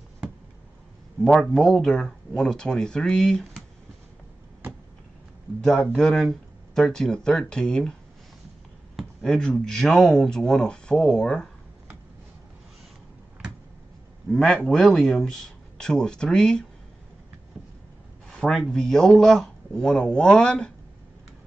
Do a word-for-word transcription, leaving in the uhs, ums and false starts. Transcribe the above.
Mark Mulder, one of twenty-three. Doc Gooden, thirteen of thirteen. Andruw Jones, one of four. Matt Williams, two of three. Frank Viola, one of one.